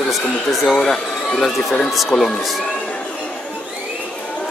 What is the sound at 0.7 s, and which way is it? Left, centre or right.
Speech, centre.